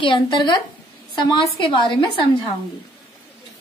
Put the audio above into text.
के अंतर्गत समास के बारे में समझाऊंगी।